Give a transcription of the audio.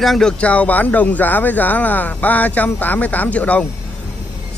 Đang được chào bán đồng giá với giá là 388 triệu đồng.